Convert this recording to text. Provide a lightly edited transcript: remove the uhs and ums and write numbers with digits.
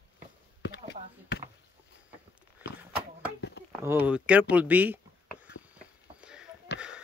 Oh, careful, B.